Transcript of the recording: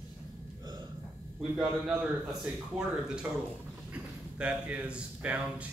We've got another, let's say, quarter of the total that is bound